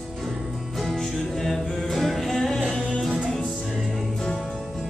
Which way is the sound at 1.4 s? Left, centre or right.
Centre.